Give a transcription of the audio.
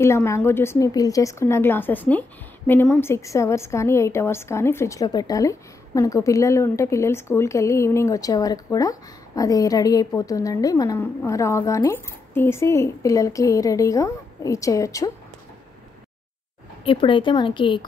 ఇలా మ్యాంగో జ్యూస్ని పీల్ చేసుకున్న గ్లాసెస్ని మినిమం 6 అవర్స్ కానీ 8 అవర్స్ కానీ ఫ్రిడ్జ్లో పెట్టాలి. మనకు పిల్లలు ఉంటే పిల్లలు స్కూల్కి వెళ్ళి ఈవినింగ్ వచ్చే వరకు కూడా అది రెడీ అయిపోతుందండి. మనం రాగానే తీసి పిల్లలకి రెడీగా ఇచ్చేయచ్చు. ఇప్పుడైతే మనకి.